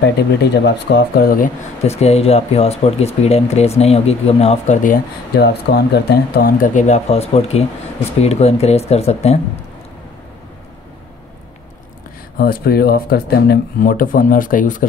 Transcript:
Compatibility जब आप इसको ऑफ कर दोगे तो इसके जो आपकी हॉटस्पॉट की स्पीड है इंक्रीज नहीं होगी क्योंकि हमने ऑफ कर दिया है। जब आप इसको ऑन करते हैं तो ऑन करके भी आप हॉटस्पॉट की स्पीड को इंक्रीज़ कर सकते हैं। और स्पीड ऑफ करते हैं हमने मोटो फ़ोन में उसका यूज़ कर।